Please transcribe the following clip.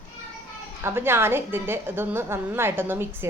അപ്പം ഞാൻ ഇതിന്റെ ഇതൊന്ന് നന്നായിട്ടൊന്ന് മിക്സ്.